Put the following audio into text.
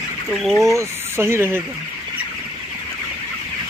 तो वो सही रहेगा।